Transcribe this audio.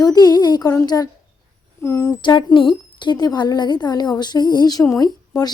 যদি এই করমচার চাটনি খেতে ভালো লাগে তাহলে অবশ্যই এই সময় বর্ষা।